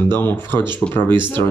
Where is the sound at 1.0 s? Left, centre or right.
Left.